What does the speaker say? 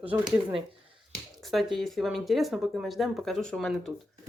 Жовтизни. Кстати, якщо вам интересно, поки ми ждемо, покажу, що в мене тут.